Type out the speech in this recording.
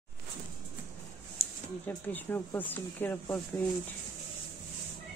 এটা বিষ্ণুপুর সিল্কের উপর প্রিন্ট।